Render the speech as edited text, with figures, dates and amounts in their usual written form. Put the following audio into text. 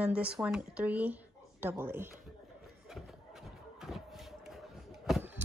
And this one, 3 AA.